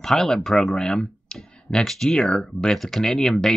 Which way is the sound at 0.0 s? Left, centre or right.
Centre.